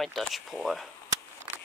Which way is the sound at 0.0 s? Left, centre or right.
Centre.